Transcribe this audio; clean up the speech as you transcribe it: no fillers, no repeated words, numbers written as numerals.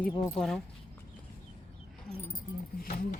போக போகிறோம். இருந்து.